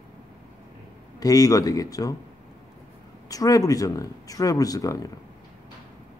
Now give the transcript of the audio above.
They가 되겠죠. Travel이잖아요. Travels가 아니라.